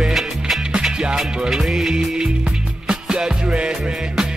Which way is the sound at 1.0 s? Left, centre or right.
Centre.